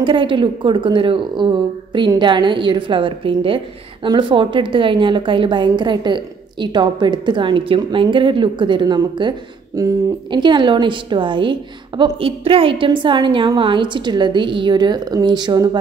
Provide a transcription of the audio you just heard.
ഭയങ്കരമായിട്ട് ലുക്ക് കൊടുക്കുന്നൊരു പ്രിന്റാണ് ഈ ഒരു ഫ്ലവർ പ്രിൻറ്റ്. നമ്മൾ ഫോട്ടോ എടുത്ത് കഴിഞ്ഞാലൊക്കെ അതിൽ ഭയങ്കരമായിട്ട് ഈ ടോപ്പ് എടുത്ത് കാണിക്കും, ഭയങ്കര ഒരു ലുക്ക് തരും നമുക്ക്. എനിക്ക് നല്ലോണം ഇഷ്ടമായി. അപ്പം ഇത്ര ഐറ്റംസാണ് ഞാൻ വാങ്ങിച്ചിട്ടുള്ളത് ഈ ഒരു മീഷോ എന്ന്.